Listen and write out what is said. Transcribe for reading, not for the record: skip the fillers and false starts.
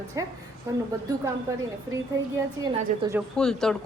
છે. ઘરનું બધું કામ કરીને ફ્રી થઈ ગયા છીએ અને આજે તો જો ફૂલ તડકો.